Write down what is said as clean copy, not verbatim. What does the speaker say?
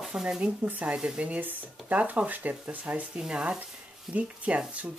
Von der linken Seite, wenn ihr es da drauf steppt, das heißt, die Naht liegt ja zu